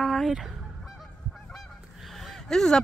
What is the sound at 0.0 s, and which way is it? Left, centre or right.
Goose, centre.